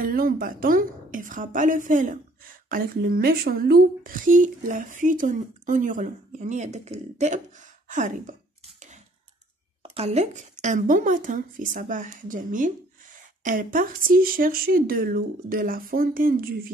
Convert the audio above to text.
Un long bâton et frappa le félin. قالك le méchant loup prit la fuite en hurlant. يعني هذاك الذئب هرب. قالك un bon matin، في صباح جميل، elle partit chercher de l'eau de la fontaine du.